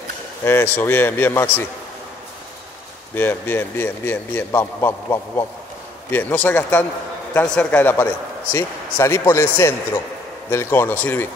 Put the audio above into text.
Eso, bien, bien, Maxi. Bien, bien, bien, bien, bien. Vamos, vamos, vamos, vamos. Bien, no salgas tan cerca de la pared, ¿sí? Salí por el centro del cono, Silvi.